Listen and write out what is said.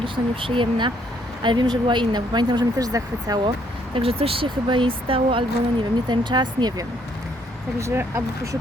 Nieprzyjemna, ale wiem, że była inna, bo pamiętam, że mnie też zachwycało. Także coś się chyba jej stało, albo no nie wiem, nie ten czas, nie wiem. Także albo.